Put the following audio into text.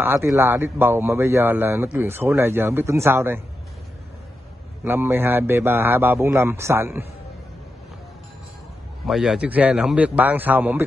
Attila đít bầu mà bây giờ là nó chuyển số này giờ không biết tính sao đây. 52B3 2345 sẵn. Bây giờ chiếc xe này không biết bán sao mà không biết.